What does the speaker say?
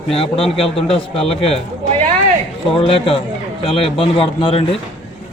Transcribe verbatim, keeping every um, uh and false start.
మేపడానికి వెళ్తుంటే ఆ స్పెల్లకే చూడలేక చాలా ఇబ్బంది పడుతున్నారండి.